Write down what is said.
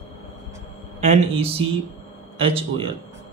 NECHOL।